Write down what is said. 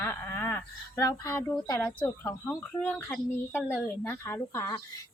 เราพาดูแต่ละจุดของห้องเครื่องคันนี้กันเลยนะคะ ลูกค้า